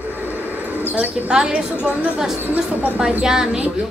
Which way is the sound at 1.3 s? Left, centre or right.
Centre.